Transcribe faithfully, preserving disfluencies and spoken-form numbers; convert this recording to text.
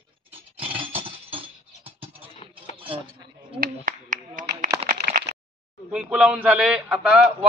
कुंकू लावून झाले. आता.